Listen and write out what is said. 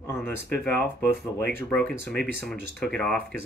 on the spit valve. Both of the legs are broken, so maybe someone just took it off because